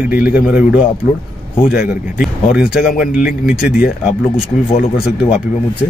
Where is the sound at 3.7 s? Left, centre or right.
Left.